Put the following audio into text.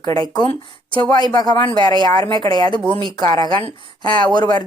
கிடைக்கும். செவ்வாய் பகவான் வேற யாருமே கிடையாது, பூமிக்காரகன். ஒருவர்.